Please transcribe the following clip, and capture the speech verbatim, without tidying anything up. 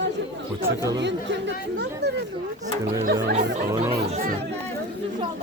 Hoşça kalın. İzlemeye devam edin. Abone olun lütfen.